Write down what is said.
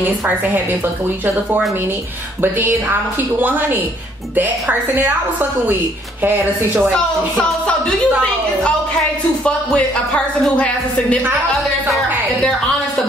This person had been fucking with each other for a minute, but then I'm gonna keep it 100. That person that I was fucking with had a situation. So do you think it's okay to fuck with a person who has a significant other if they're honest about